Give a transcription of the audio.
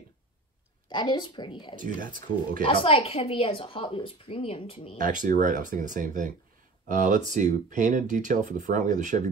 That is pretty heavy. Dude, that's cool. Okay. That's like heavy as a Hot Wheels Premium to me. Actually, you're right. I was thinking the same thing. Let's see. Painted detail for the front. We have the Chevy.